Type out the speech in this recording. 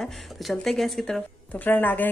तो चलते गैस की तरफ। तो फ्रेंड आ गए।